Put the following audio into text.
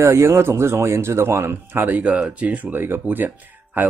言而总之，总而言之的话呢，它的一个金属的一个部件，还有。